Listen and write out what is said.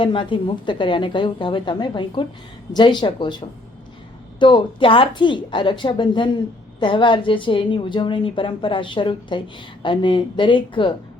માંથી મુક્ત કર્યા અને કહ્યું કે હવે તમે વૈકુંઠ જઈ શકો છો. તો ત્યારથી આ રક્ષાબંધન તહેવાર જે છે એની ઉજવણીની પરંપરા શરૂ થઈ અને દરેક.